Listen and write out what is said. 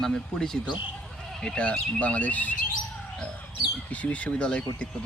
নামে পরিচিত। এটা বাংলাদেশ কৃষি বিশ্ববিদ্যালয় কর্তৃক।